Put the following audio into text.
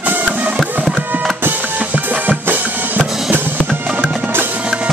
(no speech)